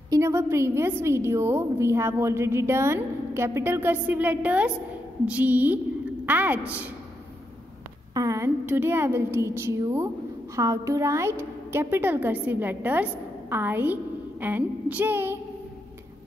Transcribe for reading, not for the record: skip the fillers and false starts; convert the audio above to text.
In our previous video, we have already done capital cursive letters G, H. And today I will teach you how to write capital cursive letters I and J.